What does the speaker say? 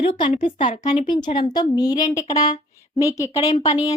కనిపిస్తారు. కనిపించడంతో మీరేంటి ఇక్కడ, మీకు ఇక్కడేం పని?